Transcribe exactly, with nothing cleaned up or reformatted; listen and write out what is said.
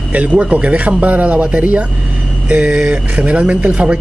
El hueco que dejan para la batería, eh, generalmente el fabricante